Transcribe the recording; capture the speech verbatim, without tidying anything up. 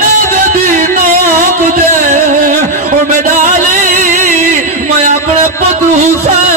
दी नोक दे। ओ मेरा अली, मैं अपने पुत्र हुसैन।